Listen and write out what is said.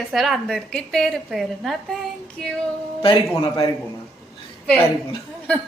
చేశారు. అందరికి పేరు పేరున thank you. Peri పోనా, ప్యారీ పోనా, ప్యారీ పోనా.